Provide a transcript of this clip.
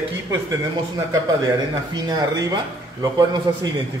Aquí pues tenemos una capa de arena fina arriba, lo cual nos hace identificar.